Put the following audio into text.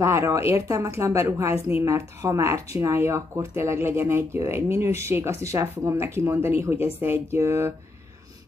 Értelmetlen beruházni, mert ha már csinálja, akkor tényleg legyen egy minőség. Azt is el fogom neki mondani, hogy ez egy